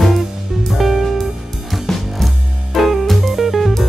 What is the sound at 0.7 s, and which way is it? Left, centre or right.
Music, centre.